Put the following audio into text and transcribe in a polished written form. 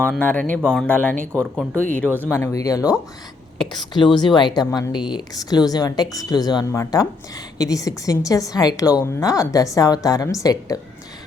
బాగున్నారని, బాగుండాలని కోరుకుంటూ ఈరోజు మన వీడియోలో ఎక్స్క్లూజివ్ ఐటమ్ అండి. ఎక్స్క్లూజివ్ అంటే ఎక్స్క్లూజివ్ అనమాట. ఇది 6 ఇంచెస్ హైట్లో ఉన్న దశావతారం సెట్.